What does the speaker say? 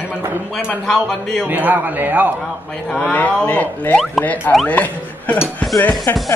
ให้มันคุ้มให้มันเท่ากันดิ นี่เท่ากันแล้ว ไม่เท่า เละเละเละเละอ่ะเละ เละ